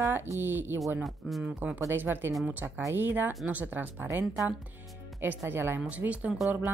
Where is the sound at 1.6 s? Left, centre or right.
Right.